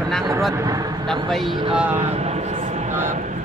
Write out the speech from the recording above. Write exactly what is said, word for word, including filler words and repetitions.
ណាំងរត់ដើម្បីអឺ។